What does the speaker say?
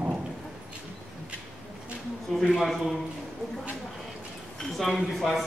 So viel mal so zusammengefasst.